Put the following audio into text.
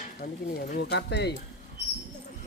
Nanti kini ya, lu kate.